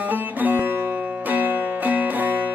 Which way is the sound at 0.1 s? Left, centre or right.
Right.